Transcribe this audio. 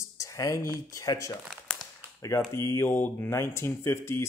Tangy Ketchup. I got the old 1950